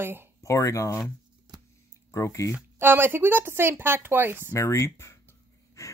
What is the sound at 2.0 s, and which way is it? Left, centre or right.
Speech, left.